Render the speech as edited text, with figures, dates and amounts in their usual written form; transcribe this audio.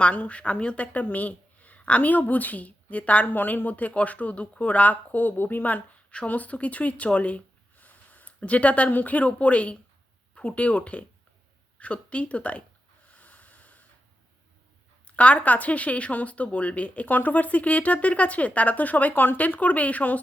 মানুষ, আমিও তো একটা মেয়ে, আমিও বুঝি যে তার মনের মধ্যে কষ্ট, দুঃখ, রাগ, ক্ষোভ, অভিমান সমস্ত কিছুই চলে, যেটা তার মুখের ওপরেই ফুটে ওঠে। সত্যিই তো তাই। কার কাছে সে এই সমস্ত বলবে? এই কন্ট্রোভার্সি ক্রিয়েটারদের কাছে? তারা তো সবাই কন্টেন্ট করবে এই সমস্ত।